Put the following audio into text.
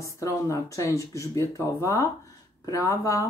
Strona, część grzbietowa, prawa.